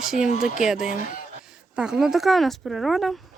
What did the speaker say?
Всім докидаємо. Так, ну така у нас природа.